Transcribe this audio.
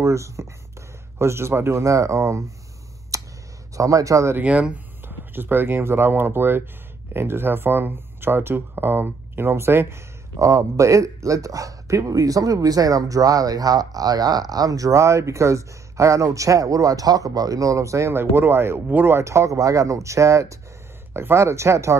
Was just by doing that. So I might try that again. Just play the games that I want to play and just have fun. Try to, you know what I'm saying? But it like some people be saying I'm dry. Like how, like I'm dry because I got no chat. What do I talk about? You know what I'm saying? Like what do I talk about? I got no chat. Like if I had a chat talk.